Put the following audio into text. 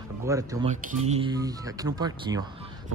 Agora tem uma aqui no parquinho, ó.